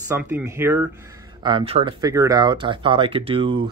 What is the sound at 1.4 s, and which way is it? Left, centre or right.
Speech, right.